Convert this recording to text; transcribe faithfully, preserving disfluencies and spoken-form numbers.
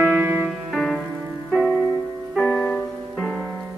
(no speech)